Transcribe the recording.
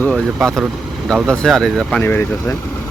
ওই যে পাথর ডালতাছে আর এই যে পানি বেরিতেছে।